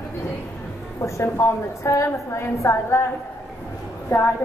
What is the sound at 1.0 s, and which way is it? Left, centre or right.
A woman's voice, left.